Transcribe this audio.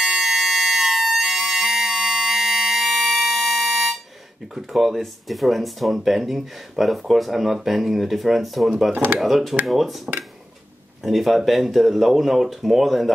You could call this difference tone bending, but of course I'm not bending the difference tone, but the other two notes. And if I bend the low note more than the